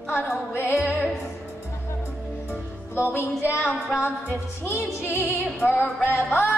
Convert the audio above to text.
Unawares, blowing down from 15G, her.